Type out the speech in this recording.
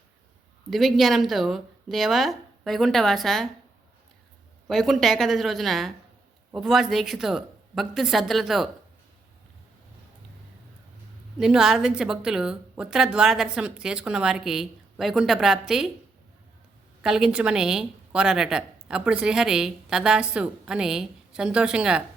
దివ్యజ్ఞానంతో, దేవా వైకుంఠవాస, వైకుంఠ ఏకాదశి రోజున ఉపవాస దీక్షతో భక్తి శ్రద్ధలతో నిన్ను ఆరాధించే భక్తులు ఉత్తర ద్వార దర్శనం చేసుకున్న వారికి వైకుంఠ ప్రాప్తి కలిగించమని కోరారట. అప్పుడు శ్రీహరి తదాస్తు అని సంతోషంగా.